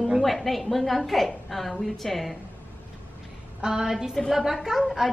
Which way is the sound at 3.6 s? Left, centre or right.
Centre.